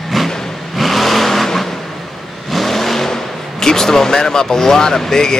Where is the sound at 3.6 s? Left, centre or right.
Centre.